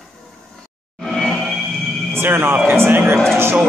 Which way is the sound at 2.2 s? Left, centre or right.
Right.